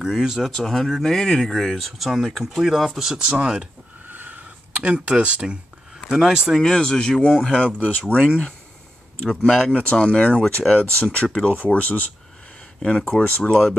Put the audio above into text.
Degrees, that's 180 degrees. It's on the complete opposite side. Interesting. The nice thing is you won't have this ring of magnets on there, which adds centripetal forces, and of course reliability.